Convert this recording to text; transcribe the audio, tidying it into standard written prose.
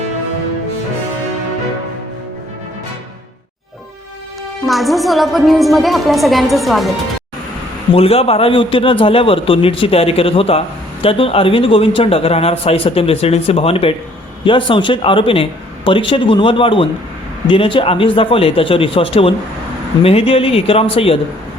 माझं सोलापूर न्यूजमध्ये आपल्या सगळ्यांचं स्वागत. मुलगा 12वी उत्तीर्ण झाल्यावर तो नीटची तयारी करत होता. त्यातून अरविंद गोविंद चंडक, राहणार साई सत्यम रेसिडेन्सी, भवानीपेठ या संशयित आरोपीने परीक्षेत गुणवत्ता वाढवून देण्याचे आमिष दाखवले. त्याच्यावर विश्वास ठेवून मेहदी अली इकराम सय्यद.